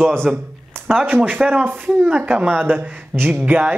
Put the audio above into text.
A atmosfera é uma fina camada de gás.